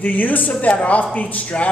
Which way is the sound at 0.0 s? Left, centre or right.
Left.